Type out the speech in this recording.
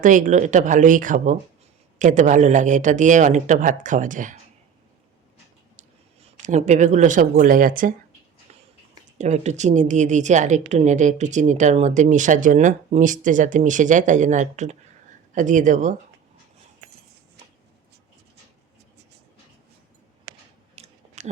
তো এগুলো এটা ভালোই খাবো, খেতে ভালো লাগে। এটা দিয়ে অনেকটা ভাত খাওয়া যায়। পেঁপেগুলো সব গলে গেছে। এবার একটু চিনি দিয়ে দিয়েছি, আর একটু নেড়ে একটু চিনিটার মধ্যে মিশার জন্য, মিশতে যাতে মিশে যায় তাই জন্য আর একটু দিয়ে দেবো।